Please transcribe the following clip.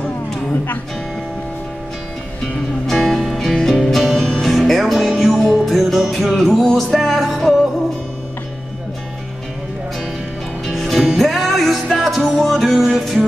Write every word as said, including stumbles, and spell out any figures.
And when you open up, you lose that hope. Now you start to wonder if you